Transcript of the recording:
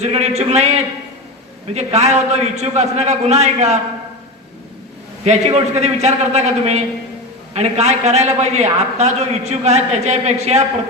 दुसरीकडे इच्छुक नाही आहेत. म्हणजे काय होतं, इच्छुक असणं का गुन्हा आहे का? त्याची गोष्ट कधी विचार करता का तुम्ही? आणि काय करायला पाहिजे? आता जो इच्छुक आहे त्याच्यापेक्षा.